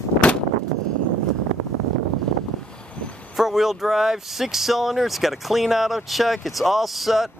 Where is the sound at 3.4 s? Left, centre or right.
Centre.